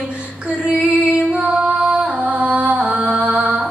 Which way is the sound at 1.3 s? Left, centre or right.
Right.